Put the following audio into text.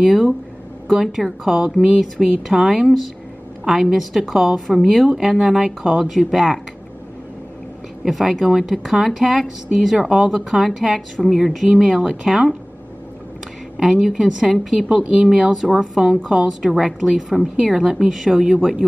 You. Gunter called me 3 times. I missed a call from you, and then I called you back. If I go into contacts, these are all the contacts from your Gmail account, and you can send people emails or phone calls directly from here. Let me show you what